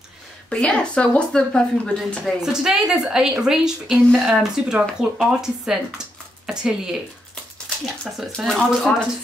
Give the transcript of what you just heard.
But yeah, so what's the perfume we're doing today? So today there's a range in Superdrug called Artiscent Atelier. Yeah, that's what it's called. Artiscent.